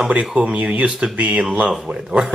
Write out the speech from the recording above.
Somebody whom you used to be in love with, or